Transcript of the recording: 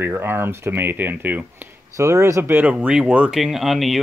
Your arms to mate into. So there is a bit of reworking on the